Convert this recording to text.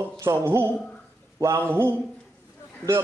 Song Hu, Wang Hu.